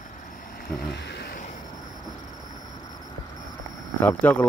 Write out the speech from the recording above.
ຂ້າພະເຈົ້າກໍ